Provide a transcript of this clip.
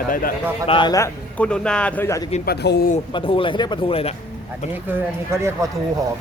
ได้ได้ตายแล้วคุณหนูนาเธออยากจะกินปลาทูปลาทูอะไรเขาเรียกปลาทูอะไรนะ อันนี้เขาเรียกปลาทูหอม